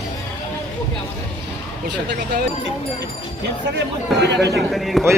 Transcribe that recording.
ওর সাথে কথা। ওই।